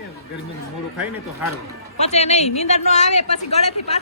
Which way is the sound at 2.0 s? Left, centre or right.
Centre.